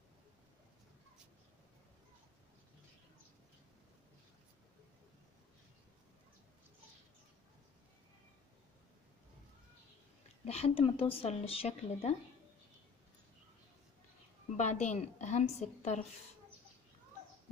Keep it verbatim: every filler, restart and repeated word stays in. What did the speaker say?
لحد ما توصل للشكل ده. وبعدين همسك طرف.